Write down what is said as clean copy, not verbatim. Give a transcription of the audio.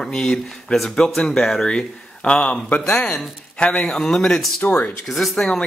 Need. It has a built-in battery. But then having unlimited storage, because this thing only